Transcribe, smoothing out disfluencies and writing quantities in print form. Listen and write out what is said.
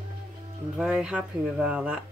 I'm very happy with how that